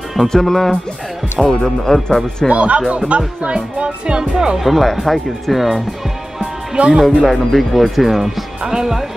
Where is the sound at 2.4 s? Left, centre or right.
Right.